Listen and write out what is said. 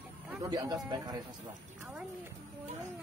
Itu dianggap sebagai karya sastra.